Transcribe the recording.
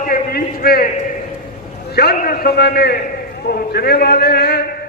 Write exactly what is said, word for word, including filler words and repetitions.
के बीच में चंद समय में पहुंचने वाले हैं।